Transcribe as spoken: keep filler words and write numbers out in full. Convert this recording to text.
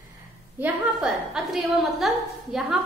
यहाँ पर अत्रैव मतलब यहाँ।